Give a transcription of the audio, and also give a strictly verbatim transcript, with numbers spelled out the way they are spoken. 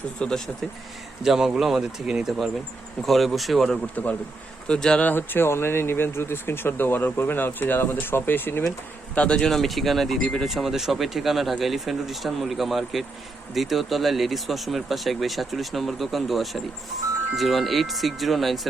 বিশ্বস্ততার সাথে জামাগুলো আমাদের থেকে নিতে পারবেন, ঘরে বসে অর্ডার করতে পারবেন। তো যারা হচ্ছে অনলাইনে নেবেন, দ্রুত স্ক্রিনশট দিয়ে অর্ডার করবেন। আর হচ্ছে যারা আমাদের শপে এসে নেবেন, তাদের জন্য আমি ঠিকানা দিয়ে দিব। এটা হচ্ছে আমাদের শপের ঠিকানা, Dhaka elephant road, eastern Mallika market, দ্বিতীয় তলায় লেডিস ওয়াশরুমের পাশে এক বাই সাতচল্লিশ নম্বর দোকান, দোয়াশাড়ি, zero one eight six zero nine seven.